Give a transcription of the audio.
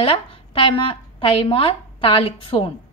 Thymol తాలిక్సోన్.